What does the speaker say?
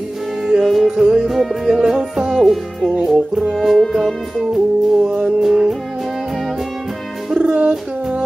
ยงเคยร่วมเรียงแล้วเศร้าโอกเรากำส่วน รักเก่า